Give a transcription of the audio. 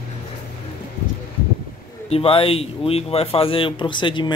E o Igor vai fazer o procedimento.